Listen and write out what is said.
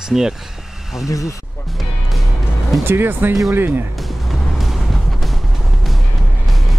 Снег. А внизу интересное явление.